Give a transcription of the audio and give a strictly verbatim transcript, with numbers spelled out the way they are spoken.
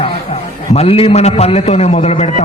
మళ్ళీ మన పల్లెతోనే మొదలు పెడతా.